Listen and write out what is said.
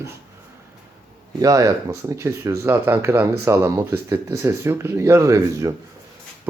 Yağ yakmasını kesiyoruz. Zaten krankı sağlam, motosiklette ses yok. Yarı revizyon.